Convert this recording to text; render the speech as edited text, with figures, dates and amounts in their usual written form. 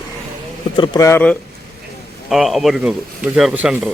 തൃപ്രയാറ് വരുന്നത് ചേർപ്പ് സെൻറ്റർ.